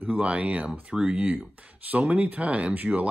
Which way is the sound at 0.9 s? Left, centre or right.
Right.